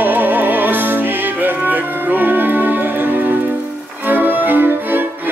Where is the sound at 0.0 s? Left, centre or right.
Right.